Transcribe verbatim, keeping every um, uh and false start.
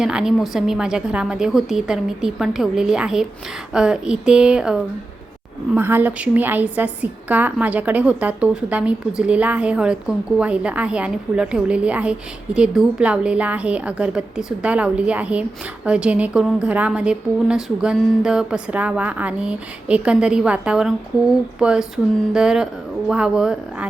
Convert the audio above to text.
आणि मोसंबी माझ्या घरामध्ये होती, तर मी ती पण ठेवलेली आहे. इथे महालक्ष्मी आईचा सिक्का माझ्याकडे होता, तो सुद्धा मी पूजलेला आहे. हळद कुंकू वाहिलं आहे आणि फुलं ठेवलेली आहे. इथे धूप लावलेला आहे, अगरबत्तीसुद्धा लावलेली आहे, जेणेकरून घरामध्ये पूर्ण सुगंध पसरावा आणि एकंदरीत वातावरण खूप सुंदर व्हावं.